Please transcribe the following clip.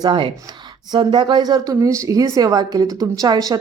आहे. संध्याकाळी जर तुम्ही ही सेवा केली तर तुमच्या आयुष्यात.